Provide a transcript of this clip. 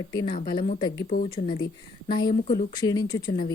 నా బలము తగ్గిపోవుచున్నది, నా ఎముకలు క్షీణించుచున్నవి.